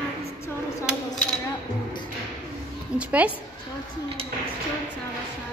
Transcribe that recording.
4 հավասար է 8։ Ինչպես։ 4-ի գումարած 4 հավասար։